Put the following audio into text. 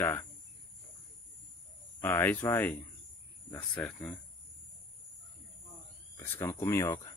Mas vai dar certo, né? Pescando com minhoca.